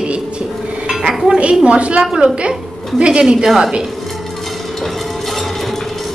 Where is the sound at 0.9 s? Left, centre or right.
Centre.